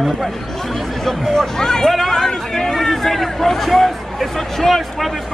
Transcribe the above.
Chooses abortion. What I understand when you say you're pro-choice, it's a choice whether it's